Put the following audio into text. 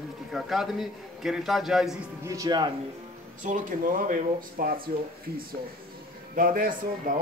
Lifting Academy, che in realtà già esiste 10 anni, solo che non avevo spazio fisso. Da adesso, da